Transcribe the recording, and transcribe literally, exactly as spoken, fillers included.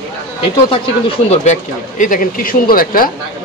এটাও থাকছে কিন্তু সুন্দর ব্যাক ক্লিপ। এই দেখেন কি সুন্দর একটা।